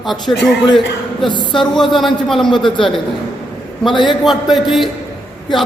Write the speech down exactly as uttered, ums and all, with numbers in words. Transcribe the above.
अक्षय ढोबळे, या सर्व जणांची मला मदत झालेली आहे. मला एक वाटतंय की की.